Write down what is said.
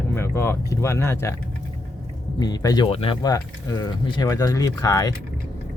แมวก็คิดว่าน่าจะ มีประโยชน์นะครับว่าไม่ใช่ว่าจะรีบขาย